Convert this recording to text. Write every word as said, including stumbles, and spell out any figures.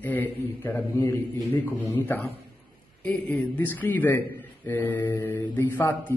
È i carabinieri e le comunità e, e descrive eh, dei fatti.